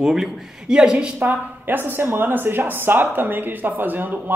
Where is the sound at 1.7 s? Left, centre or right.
Right.